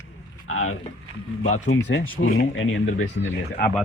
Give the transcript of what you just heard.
આ બાથરૂમ છે સ્કૂલનું, એની અંદર બેસીને લે છે. આ.